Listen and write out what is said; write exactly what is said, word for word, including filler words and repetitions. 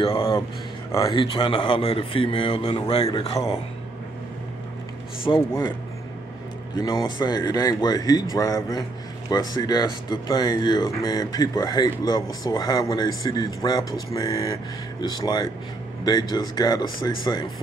Uh, uh, he trying to holler at a female in a raggedy car. So what? You know what I'm saying? It ain't what he driving. But see, that's the thing is, man, people hate level so high when they see these rappers, man. It's like they just gotta say something.